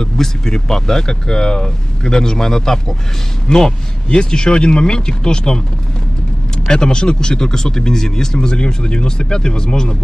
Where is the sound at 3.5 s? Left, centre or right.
Left.